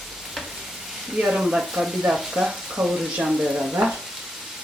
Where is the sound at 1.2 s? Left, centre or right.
Centre.